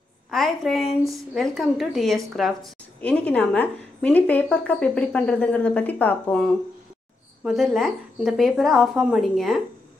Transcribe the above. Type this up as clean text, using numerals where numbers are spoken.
Hi friends, welcome to DS Crafts. இன்றைக்கி நாம் mini paper cup எப்படி பண்ணுறதுங்கிறத பற்றி பார்ப்போம். முதல்ல இந்த பேப்பரை ஆஃபாக மடிங்க.